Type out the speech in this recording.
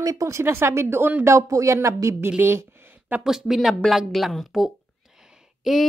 Pong sinasabi doon daw po yan nabibili. Tapos binablog lang po. Eh,